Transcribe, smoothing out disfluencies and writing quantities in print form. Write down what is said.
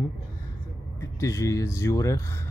بتجي زيورخ.